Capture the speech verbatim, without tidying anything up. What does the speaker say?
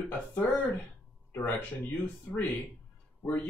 A third direction, U three, where